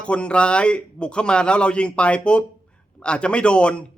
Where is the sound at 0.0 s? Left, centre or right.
Left.